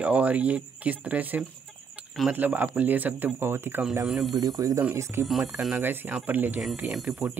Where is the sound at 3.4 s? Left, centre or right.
Right.